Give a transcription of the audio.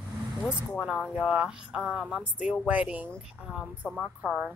What's going on, y'all? I'm still waiting for my car.